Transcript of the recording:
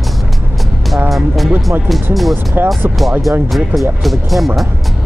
And with my continuous power supply going directly up to the camera,